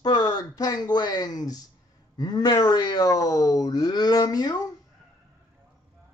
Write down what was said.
Pittsburgh Penguins, Mario Lemieux.